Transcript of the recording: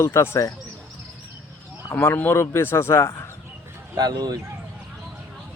চলতেছে। আমার মুরব্বী চাচা কালুই।